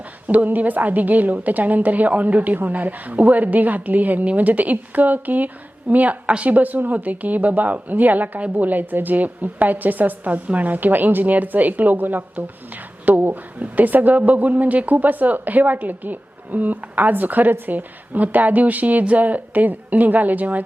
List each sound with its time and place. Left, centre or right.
0.3 s a woman's voice: right